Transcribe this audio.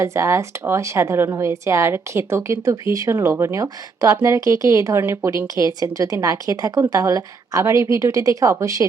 Just অসাধারণ হয়েছে আর খেতেও কিন্তু ভীষণ লোভনীয়। তো আপনারা কে কে এই ধরনের পুডিং খেয়েছেন? যদি না খেয়ে থাকুন তাহলে আমার এই ভিডিওটি দেখে অবশ্যই।